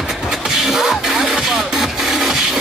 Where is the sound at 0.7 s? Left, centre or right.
Centre.